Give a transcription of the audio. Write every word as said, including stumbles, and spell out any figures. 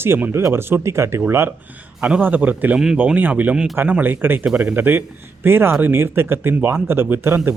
அவசியம் என்று அவர் சுட்டிக்காட்டியுள்ளார். அனுராதபுரத்திலும் வவுனியாவிலும் கனமழை கிடைத்து வருகின்றது. பேராறு நீர்த்தேக்கத்தின் வான்கதவு திறந்து.